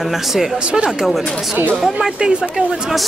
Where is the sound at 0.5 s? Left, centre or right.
Right.